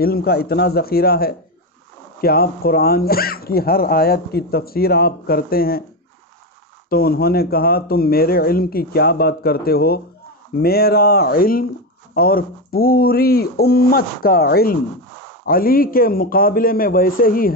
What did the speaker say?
इल्म का इतना ज़ख़ीरा है कि आप कुरान की हर आयत की तफसीर आप करते हैं। तो उन्होंने कहा, तुम मेरे इल्म की क्या बात करते हो, मेरा इल्म और पूरी उम्मत का इल्म अली के मुकाबले में वैसे ही।